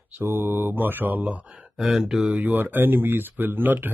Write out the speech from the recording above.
So mashallah, and your enemies will not.